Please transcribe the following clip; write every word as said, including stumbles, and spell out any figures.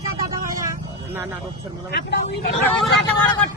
అన్న, అన్న, అటు ఒకసారి మళ్ళా.